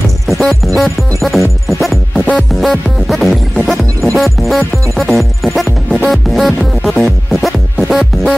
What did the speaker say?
(no speech)